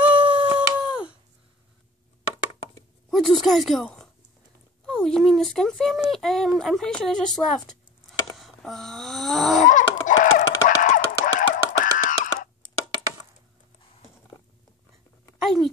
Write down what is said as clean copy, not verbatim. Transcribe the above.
Where'd those guys go? Oh, you mean the skunk family? I'm pretty sure they just left. I need